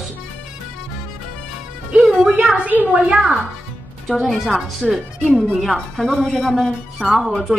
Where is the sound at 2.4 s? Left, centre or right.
Right.